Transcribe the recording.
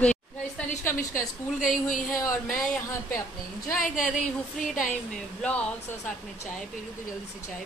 Guys Tanishka Mishka school गई हुई है और मैं यहाँ पे अपने एंजॉय कर रही हूँ फ्री टाइम में व्लॉग्स और साथ में चाय पी रही हूँ। तो जल्दी से चाय।